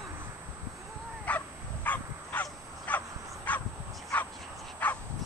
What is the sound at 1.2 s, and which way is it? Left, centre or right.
Dog, left.